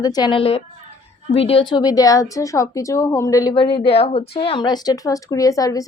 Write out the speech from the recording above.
চ্যানেলে ভিডিও ছবি দেওয়া হচ্ছে, সব কিছু হোম ডেলিভারি দেওয়া হচ্ছে। আমরা stayed fast courier সার্ভিসে।